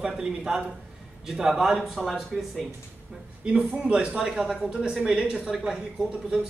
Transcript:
Oferta limitada de trabalho e dos salários crescentes, né? E, no fundo, a história que ela está contando é semelhante à história que o Arrighi conta para os anos